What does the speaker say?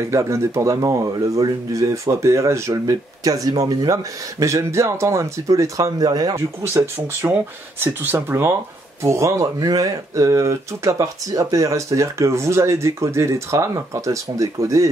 Réglable indépendamment le volume du VFO APRS, je le mets quasiment minimum, mais j'aime bien entendre un petit peu les trames derrière. Du coup, cette fonction, c'est tout simplement pour rendre muet toute la partie APRS, c'est-à-dire que vous allez décoder les trames quand elles seront décodées.